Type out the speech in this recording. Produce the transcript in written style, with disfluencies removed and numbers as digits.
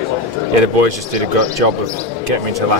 Yeah, the boys just did a good job of getting me into the last.